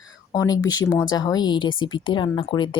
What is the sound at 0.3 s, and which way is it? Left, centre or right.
A woman's voice, centre.